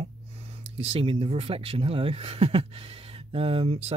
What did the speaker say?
You can see me in the reflection, hello. So